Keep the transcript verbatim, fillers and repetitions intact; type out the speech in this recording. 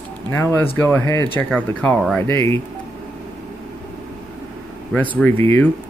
Now let's go ahead and check out the caller I D. Let's review.